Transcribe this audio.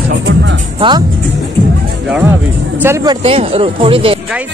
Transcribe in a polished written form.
हाँ जाना अभी चल पड़ते हैं थोड़ी देर। गाइस।